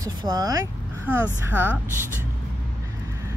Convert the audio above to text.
Butterfly has hatched.